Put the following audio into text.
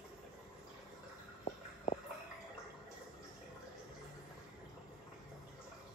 (no speech)